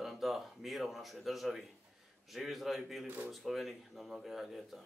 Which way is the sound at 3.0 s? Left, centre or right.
Right.